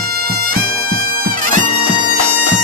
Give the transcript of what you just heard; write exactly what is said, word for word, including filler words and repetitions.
(no speech)